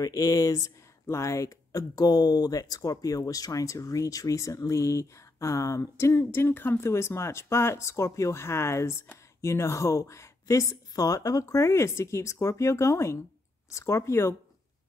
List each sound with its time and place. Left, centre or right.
0.0 s speech: left